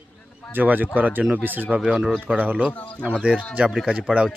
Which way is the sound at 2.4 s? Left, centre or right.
Right.